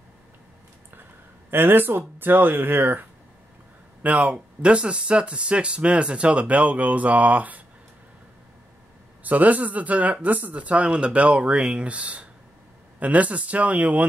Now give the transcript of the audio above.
And this will tell you here. Now, this is set to 6 minutes until the bell goes off. So this is the time when the bell rings. And this is telling you when